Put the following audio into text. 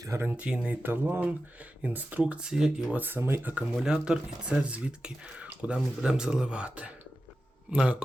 Гарантійний талон, інструкція і от самий акумулятор, і це звідки, куди ми будемо заливати. На.